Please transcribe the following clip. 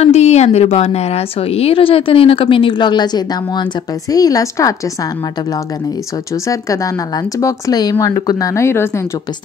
అండి, అందరూ బాగున్నారా? సో ఈ రోజు అయితే నేను ఒక మినీ వ్లాగ్లా చేద్దాము అని చెప్పేసి ఇలా స్టార్ట్ చేశాను అనమాట వ్లాగ్ అనేది. సో చూసారు కదా, నా లంచ్ బాక్స్లో ఏం వండుకున్నానో ఈరోజు నేను చూపిస్తాను.